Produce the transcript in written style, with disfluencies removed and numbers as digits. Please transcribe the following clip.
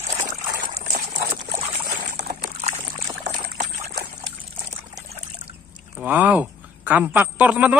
Wow, kampaktor teman-teman.